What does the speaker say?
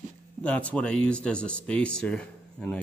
That's what I used as a spacer, and I